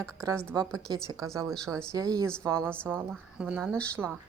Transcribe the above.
Якраз два пакетика залишилось. Я її звала, звала, вона не йшла.